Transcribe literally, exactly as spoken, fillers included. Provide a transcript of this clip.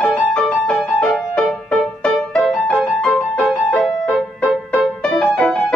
(no speech)